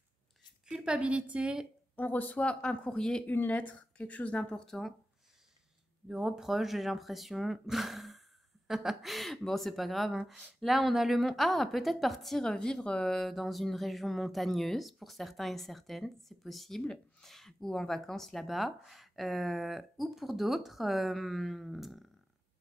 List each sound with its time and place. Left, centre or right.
0.8 s a woman's voice: right
2.0 s speech: left
2.6 s speech: left
3.3 s speech: left
4.6 s speech: centre
6.0 s speech: centre
13.3 s speech: centre